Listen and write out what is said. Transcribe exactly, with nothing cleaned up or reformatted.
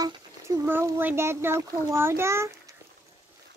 Tomorrow when there's no corona.